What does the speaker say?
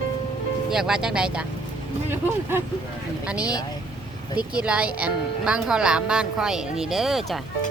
เรียกว่าจังใดจ้ะ ไม่รู้นะ อันนี้ Sticky rice and บั้งข้าวหลามบ้านค่อยนี่เด้อจ้ะ